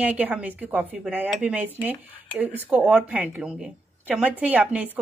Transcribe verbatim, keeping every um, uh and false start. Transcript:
है कि हम इसकी कॉफ़ी बनाए। अभी मैं इसमें इसको और फेंट लूँगी, चम्मच से ही आपने इसको।